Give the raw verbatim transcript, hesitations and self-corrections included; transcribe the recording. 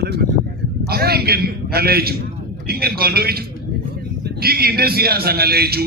Ako ingen ng'alechu, ingen kandoichu. Kikinde siasa ng'alechu.